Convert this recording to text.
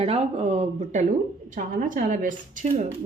జడావ్ బుట్టలు చాలా చాలా బెస్ట్.